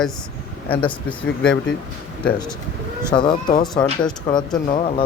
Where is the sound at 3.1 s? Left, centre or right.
Centre.